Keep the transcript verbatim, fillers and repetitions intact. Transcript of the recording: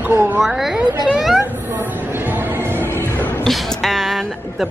Gorgeous. And the